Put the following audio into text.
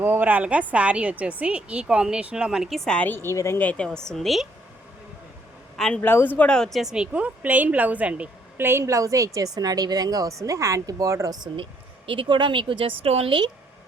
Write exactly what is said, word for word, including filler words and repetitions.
ఓవరాల్గా శారీ వచ్చేసి ఈ కాంబినేషన్లో మనకి శారీ ఈ విధంగా అయితే వస్తుంది. అండ్ బ్లౌజ్ కూడా వచ్చేసి మీకు ప్లెయిన్ బ్లౌజ్ అండి. ప్లెయిన్ బ్లౌజే ఇచ్చేస్తున్నాడు. ఈ విధంగా వస్తుంది. హ్యాండ్కి బార్డర్ వస్తుంది. ఇది కూడా మీకు జస్ట్ ఓన్లీ.